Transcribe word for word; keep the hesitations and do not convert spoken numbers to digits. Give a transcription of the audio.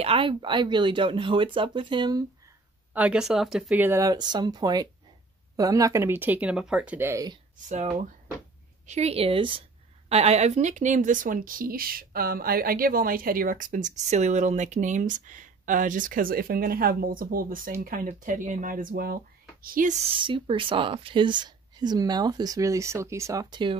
I, I really don't know what's up with him. I guess I'll have to figure that out at some point, but I'm not going to be taking him apart today. So here he is. I, I, I've nicknamed this one Quiche. Um, I, I give all my Teddy Ruxpins silly little nicknames, uh, just because if I'm going to have multiple of the same kind of teddy, I might as well. He is super soft. His, his mouth is really silky soft too.